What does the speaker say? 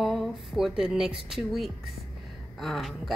For the next 2 weeks. Got